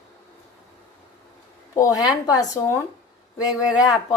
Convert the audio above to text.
पोह्यांपासून वेगवेगळ्या आपण.